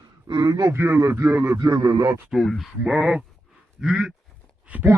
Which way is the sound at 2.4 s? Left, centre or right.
Centre.